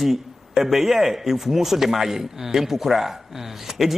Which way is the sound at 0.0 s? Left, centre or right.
Centre.